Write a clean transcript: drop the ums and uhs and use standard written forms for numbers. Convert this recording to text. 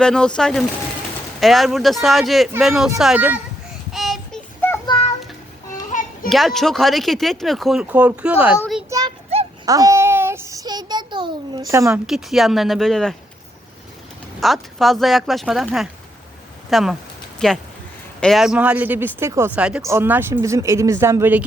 Ben olsaydım, eğer burada sadece ben olsaydım. Biz de bal hep Gel, çok hareket etme, korkuyorlar. Doğrayacaktım. Ah. Şeyde dolmuş. Tamam, git yanlarına böyle ver. At fazla yaklaşmadan. Heh. Tamam, gel. Eğer mahallede biz tek olsaydık onlar şimdi bizim elimizden böyle.